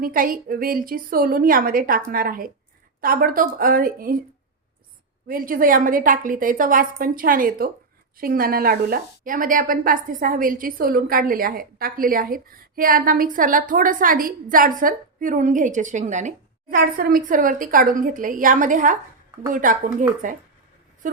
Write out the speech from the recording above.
मी काही वेलची सोलून यामध्ये टाकणार आहे. ताबडतोब वेलची जर यामध्ये टाकली तर याचा वास पण छान येतो शेंगदाणा लाडूला. यामध्ये आपण 5 ते 6 वेलची सोलून काढलेले आहे, टाकलेले आहेत. हे आता मिक्सरला थोडंसं आधी जाडसर फिरवून घ्यायचे शेंगदाणे. जाडसर मिक्सरवरती काढून घेतले. यामध्ये हा गूळ टाकून घ्यायचा आहे.